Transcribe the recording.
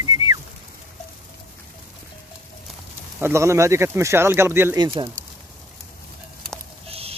هاد الغنم هادي كتمشى على القلب ديال الإنسان.